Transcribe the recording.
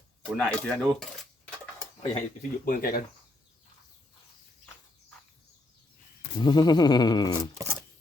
คุณน่า FC นะดู ก็อยากให้ FC อยู่เบิ่งแกกัน